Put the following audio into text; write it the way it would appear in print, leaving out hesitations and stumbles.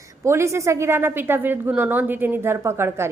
પોલીસે સગીરાના પિતા વિરુદ્ધ ગુનો નોંધી તેની ધરપકડ કરી.